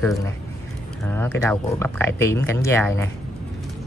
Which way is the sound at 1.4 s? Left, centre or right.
Centre.